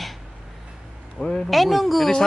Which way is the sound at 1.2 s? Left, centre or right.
Left.